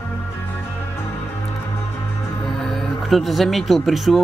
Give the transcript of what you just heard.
Кто-то заметил,